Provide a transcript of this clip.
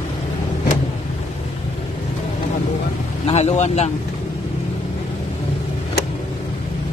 Nahaluan lang.